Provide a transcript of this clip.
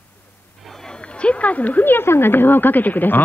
チェッカーズのフミヤさんが電話をかけてくださ。